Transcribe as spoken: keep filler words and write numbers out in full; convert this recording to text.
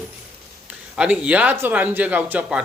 आणि याच रांजेगावच्या पाठ.